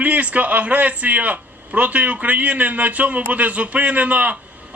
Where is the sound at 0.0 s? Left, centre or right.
Right.